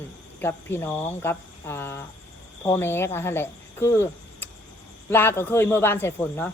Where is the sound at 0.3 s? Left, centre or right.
Centre.